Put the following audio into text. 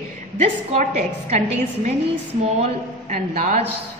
This cortex contains many small and large